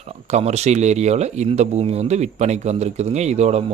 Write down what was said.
Commercial ஏரியாவில் இந்த பூமி வந்து விற்பனைக்கு வந்திருக்குதுங்க. இதோட